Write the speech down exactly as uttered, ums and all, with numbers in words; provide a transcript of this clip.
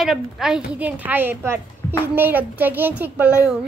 A, uh, he didn't tie it, but he made a gigantic balloon.